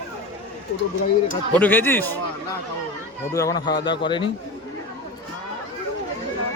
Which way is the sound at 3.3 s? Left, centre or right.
Centre.